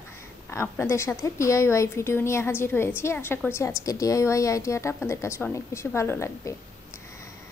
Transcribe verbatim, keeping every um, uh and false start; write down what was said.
আপনাদের সাথে DIY video নিয়ে হাজির হয়েছি। আশা করছি আজকে ডিআইওয়াই আইডিয়াটা আপনাদের কাছে অনেক বেশি ভালো লাগবে।